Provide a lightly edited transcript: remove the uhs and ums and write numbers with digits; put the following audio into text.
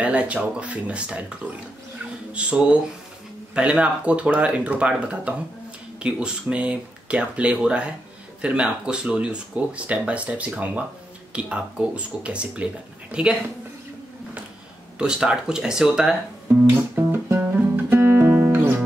बेला चाओ का finger style tutorial. सो पहले मैं आपको थोड़ा इंट्रो पार्ट बताता हूँ कि उसमें क्या प्ले हो रहा है, फिर मैं आपको स्लोली उसको step by step सिखाऊंगा कि आपको उसको कैसे प्ले करना है, ठीक है। तो स्टार्ट कुछ ऐसे होता है।